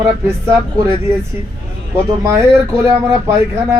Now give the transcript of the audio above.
আমরা পেশাব করে দিয়েছি, কত মায়ের কোলে আমরা পায়খানা।